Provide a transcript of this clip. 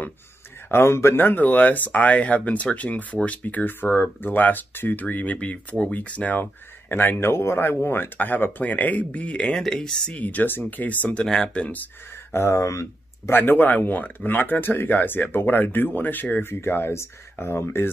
But nonetheless, I have been searching for speakers for the last 2, 3, maybe 4 weeks now, and I know what I want. I have a plan A, B, and a C just in case something happens. But I know what I want. I'm not going to tell you guys yet, but what I do want to share with you guys is